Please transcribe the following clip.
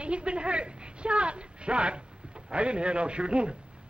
He's been hurt. Shot. Shot? I didn't hear no shooting.